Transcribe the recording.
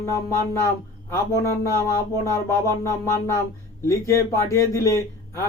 নাম, মার নাম, আপনার নাম, আপনার বাবার নাম, মার নাম লিখে পাঠিয়ে দিলে।